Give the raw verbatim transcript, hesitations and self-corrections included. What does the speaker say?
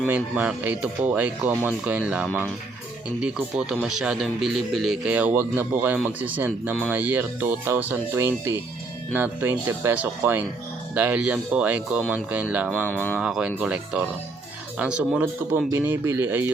Mint mark ay ito po ay common coin lamang. Hindi ko po ito masyadong bili-bili kaya wag na po kayo magsisend ng mga year two thousand twenty na twenty peso coin dahil yan po ay common coin lamang, mga ka-coin collector. Ang sumunod ko pong binibili ay